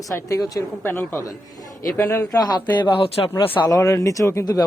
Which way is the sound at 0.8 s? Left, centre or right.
Left.